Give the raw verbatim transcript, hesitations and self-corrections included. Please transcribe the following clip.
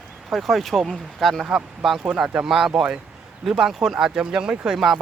ค่อยๆชมกันนะครับ บางคนอาจจะมาบ่อย หรือบางคนอาจจะยังไม่เคยมา。